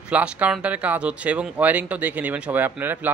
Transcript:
Flush কাউন্টারের কাজ হচ্ছে এবং ওয়ারিংটাও দেখে নেবেন সবাই আপনারা।